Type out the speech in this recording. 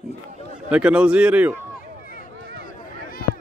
Ne kanaliziraju.